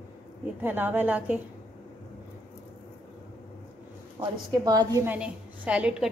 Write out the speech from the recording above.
ये फैला फैला के। और इसके बाद ये मैंने सैलेड का।